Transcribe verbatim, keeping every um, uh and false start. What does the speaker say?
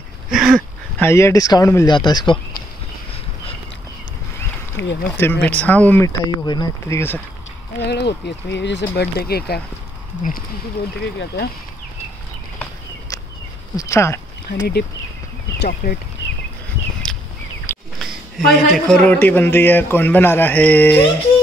हाँ ये डिस्काउंट मिल जाता है इसको। टिम्बिट्स, हाँ वो मिठाई हो गई ना एक तरीके से। अलग अलग होती है इसमें, ये जैसे बर्थडे केक है, बर्थडे केक कहते हैं। अच्छा। Honey dip chocolate. ये देखो रोटी बन रही है, कौन बना रहा है?